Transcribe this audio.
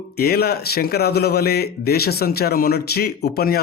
ఏల శంకరాదుల వలె దేశ సంచారమునర్చి ఉపన్యాస.